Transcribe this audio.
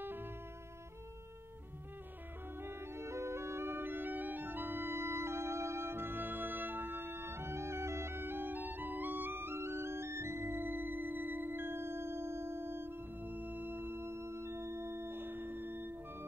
(no speech)